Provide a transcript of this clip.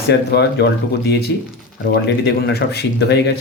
ধোয়া জলটুকু দিয়েছি, আর অলরেডি দেখুন না সব সিদ্ধ হয়ে গেছে।